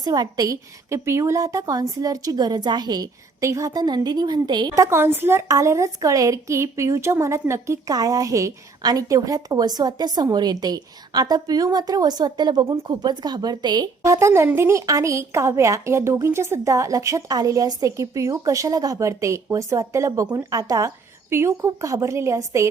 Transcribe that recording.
असे वाटते की पियूला आता काउन्सिलरची गरज आहे. तेव्हा आता नंदिनी म्हणते, आता काउन्सिलर आल्यावरच कळेल की पियूच्या मनात नक्की काय आहे. आणि तेवढ्यात वसुआत्या समोर येते. आता पियू मात्र वसुआत्याला बघून खूपच घाबरते. आता नंदिनी आणि काव्या या दोघींच्या सुद्धा लक्षात आलेले असते की पियू कशाला घाबरते. वसुआत्याला बघून आता पियू खूप घाबरलेली असते.